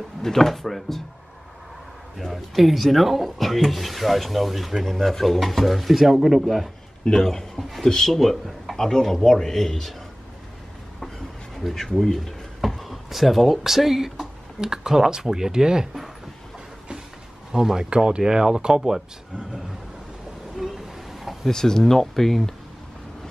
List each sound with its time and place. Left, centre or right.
0.2 s speech: centre
2.1 s speech: centre
7.1 s speech: centre
8.7 s speech: centre
11.7 s speech: centre
17.5 s speech: centre
20.5 s a sound: centre
21.5 s speech: centre